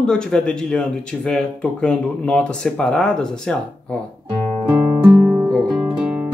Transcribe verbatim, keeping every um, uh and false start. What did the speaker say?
Quando eu estiver dedilhando e estiver tocando notas separadas, assim, ó, ó, ó.